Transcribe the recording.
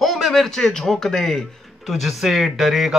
में मिर्चे झोंक दे, तुझसे डरेगा।